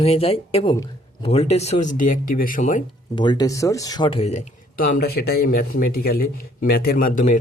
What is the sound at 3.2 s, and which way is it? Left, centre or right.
Speech, centre.